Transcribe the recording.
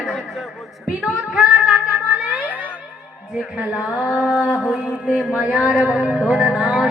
বিনোদ খেলা কাকে বলে? যে খেলা হইতে মায়ার বন্ধন নাশ।